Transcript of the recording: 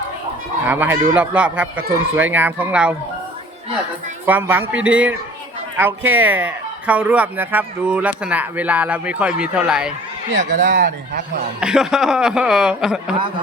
เอามาให้ดูรอบๆครับ กระทงสวยงามของเรา ความหวังปีนี้เอาแค่เข้าร่วมนะครับ ดูลักษณะเวลาเราไม่ค่อยมีเท่าไหร่ เนี่ยก็ได้นี่ฮักมา